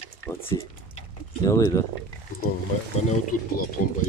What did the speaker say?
Оці. Зняли, да? У мене отут була пломба.